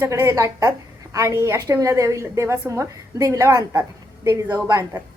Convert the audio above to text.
आमच्याकडे लाटतात आणि अष्टमीला देवासमोर देवीला बांधतात, देवीजवळ बांधतात.